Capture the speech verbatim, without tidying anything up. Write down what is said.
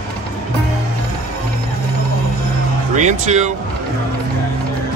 Three and two.